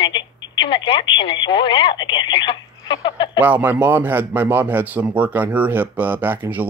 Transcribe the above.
Just too much action is wore out, I guess. Wow, my mom had some work on her hip back in July.